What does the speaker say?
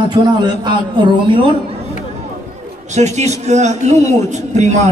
Națională a Romilor. Să știți că nu mulți primari.